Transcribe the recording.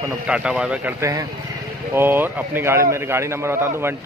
अपन अब tata bye bye करते हैं। और अपनी गाड़ी, मेरी गाड़ी नंबर बता दूँ, 1।